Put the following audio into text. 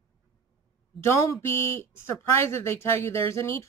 Don't be surprised if they tell you there's a need